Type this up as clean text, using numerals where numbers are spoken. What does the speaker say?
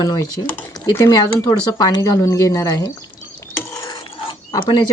बनवायची. इथे मी अजून थोडंसं पाणी घालून घेणार आहे. आपण याच्या.